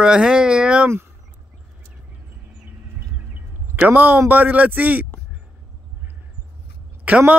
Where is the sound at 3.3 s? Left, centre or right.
Right.